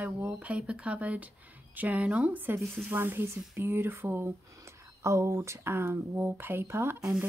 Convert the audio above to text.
Wallpaper covered journal. So this is one piece of beautiful old wallpaper, and